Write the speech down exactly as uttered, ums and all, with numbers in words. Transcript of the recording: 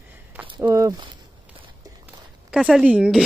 Oh, casalinghi.